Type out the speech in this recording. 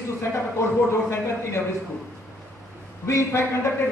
To set up a Codeforge center in every school. We in fact conducted